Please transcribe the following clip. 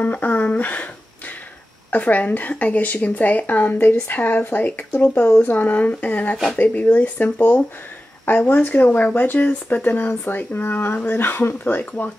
A friend, I guess you can say. They just have like little bows on them, and I thought they'd be really simple. I was gonna wear wedges, but then I was like, no, I really don't feel like walking.